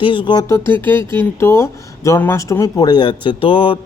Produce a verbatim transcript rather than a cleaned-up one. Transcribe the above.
গত থেকেই কিন্তু জন্মাষ্টমী পড়ে যাচ্ছে। তো।